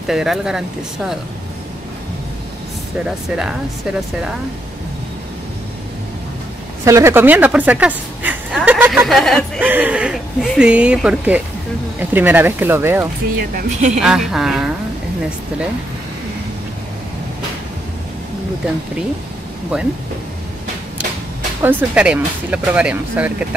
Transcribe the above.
Integral garantizado. ¿Será, será, será, será? Se los recomiendo por si acaso. Sí, porque es primera vez que lo veo. Sí, yo también. Ajá, es Nestlé. Gluten free. Bueno, consultaremos y lo probaremos a ver qué tal.